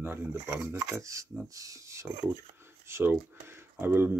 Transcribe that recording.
Not in the bottom. That's not so good. So I will.